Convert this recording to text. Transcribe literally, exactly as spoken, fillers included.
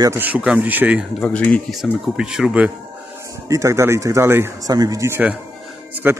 Ja też szukam dzisiaj dwa grzejniki, chcemy kupić śruby i tak dalej, i tak dalej. Sami widzicie, sklep.